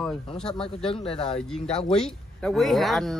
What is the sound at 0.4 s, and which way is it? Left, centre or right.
Speech, centre.